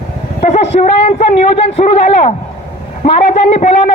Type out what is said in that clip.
तसं शिवरायांचं नियोजन सुरू झालं. महाराजांनी बोलावणं.